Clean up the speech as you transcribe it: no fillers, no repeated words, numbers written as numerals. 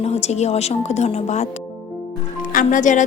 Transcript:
হচ্ছে গিয়ে অসংখ্য ধন্যবাদ। আমরা যারা